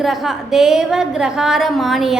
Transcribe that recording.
தேவகிரகார mania.